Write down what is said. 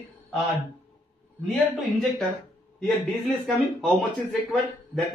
Near to injector, here diesel is coming, how much is required, that